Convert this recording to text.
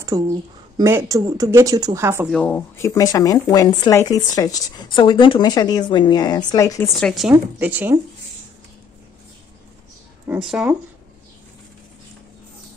To get you to half of your hip measurement when slightly stretched. So we're going to measure this when we are slightly stretching the chain. And so.